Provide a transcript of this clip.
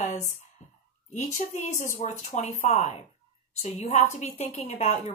Because each of these is worth 25. So you have to be thinking about your